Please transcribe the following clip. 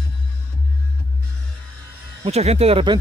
Mucha gente de repente